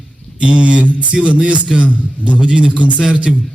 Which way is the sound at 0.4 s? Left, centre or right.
Right.